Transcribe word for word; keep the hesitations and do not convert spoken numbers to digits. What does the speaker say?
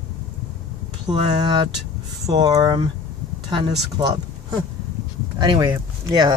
Platform Tennis Club. Huh. Anyway, yeah.